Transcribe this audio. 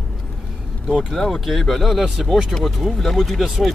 Donc là, ok, ben là c'est bon, je te retrouve. La modulation est